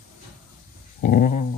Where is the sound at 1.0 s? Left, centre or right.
Left.